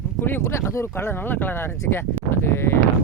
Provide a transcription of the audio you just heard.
புளியம்பூர் அது ஒரு கலர், நல்ல கலராக இருந்துச்சுங்க. அது.